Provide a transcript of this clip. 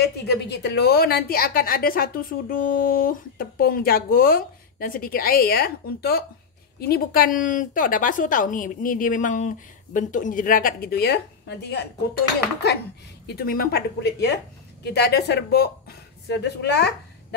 3 biji telur. Nanti akan ada 1 sudu tepung jagung dan sedikit air ya. Untuk ini bukan tau dah basuh tau ni. Ni dia memang bentuknya jeragat gitu ya. Nanti ingat kotornya bukan. Itu memang pada kulit ya. Kita ada serbuk sedas ular.